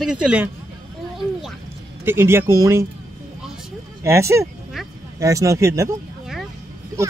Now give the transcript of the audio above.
کتھے چلے آ؟ انڈیا۔ تے انڈیا کون اے؟ ایش۔ ایش؟ ایش نال کھیڈنا توں؟ تے اوتھے۔